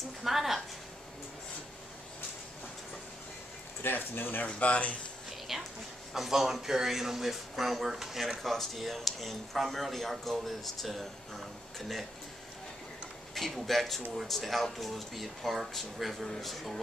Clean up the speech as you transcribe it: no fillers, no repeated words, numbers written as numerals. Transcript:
Come on up. Good afternoon, everybody. Here you go. I'm Vaughn Perry, and I'm with Groundwork Anacostia, and primarily our goal is to connect people back towards the outdoors, be it parks or rivers or